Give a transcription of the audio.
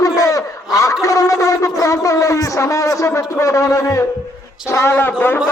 అక్కడ ఉన్నటువంటి ప్రాంతంలో ఈ సమావేశం పెట్టుకోవడం అనేది చాలా.